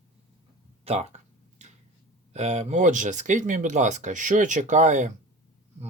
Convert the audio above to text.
Так. Отже, скажіть мені, будь ласка, що чекає